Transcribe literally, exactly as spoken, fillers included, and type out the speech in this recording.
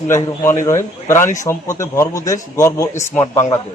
রহমান রহিম। প্রাণী সম্পদে ভরব দেশ, গর্ব স্মার্ট বাংলাদেশ।